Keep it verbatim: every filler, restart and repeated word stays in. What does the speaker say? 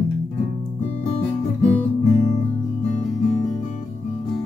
(no speech)